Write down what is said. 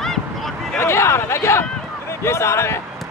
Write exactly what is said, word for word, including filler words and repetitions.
Reager, Arne, reager! Yes, Arne.